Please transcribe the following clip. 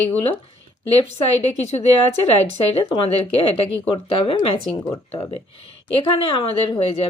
এগুলো লেফট সাইডে কিছু দেওয়া আছে, রাইট সাইডে তোমাদেরকে এটা কি করতে হবে? ম্যাচিং করতে হবে। এখানে আমাদের হয়ে যাবে।